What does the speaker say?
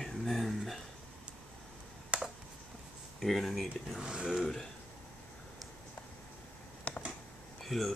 And then you're gonna need to download Halo.